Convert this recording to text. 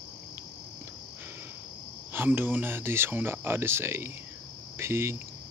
I'm doing this Honda Odyssey P.